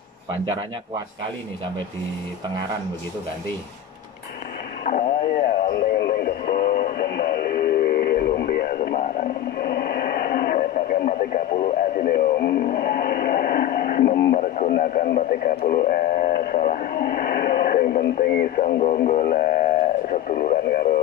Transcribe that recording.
Pancarannya kuat sekali nih sampai di Tengaran begitu ganti. Oh iya, enteng-enteng kebuk kembali Lumpia Semarang. Saya pakai 430S ini, Om. Mempergunakan 430S salah. Yang penting iso golek seduluran karo.